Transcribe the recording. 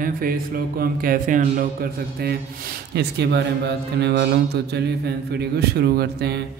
Face lock को हम कैसे अनलॉक कर सकते हैं इसके बारे में बात करने वाला हूं। तो चलिए फ्रेंड्स वीडियो को शुरू करते हैं।